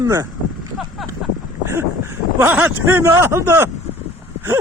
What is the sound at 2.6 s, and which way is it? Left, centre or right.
Speech, right.